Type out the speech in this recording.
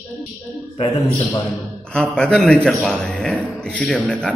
पैदल नहीं चल पा रहे लोग। हाँ, पैदल नहीं चल पा रहे हैं, इसीलिए हमने कहा।